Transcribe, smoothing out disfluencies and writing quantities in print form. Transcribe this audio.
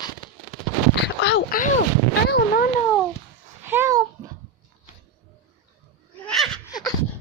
Ow, ow, ow, no, no. Help.